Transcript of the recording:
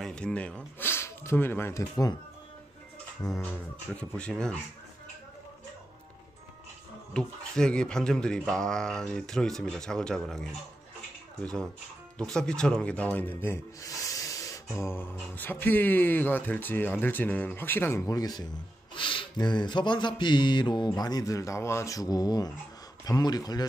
많이 됐네요. 소멸이 많이 됐고, 이렇게 보시면 녹색의 반점들이 많이 들어 있습니다. 자글자글하게. 그래서 녹사피처럼 이렇게 나와 있는데, 사피가 될지 안 될지는 확실하게 모르겠어요. 네, 서반사피로 많이들 나와주고 반물이 걸려.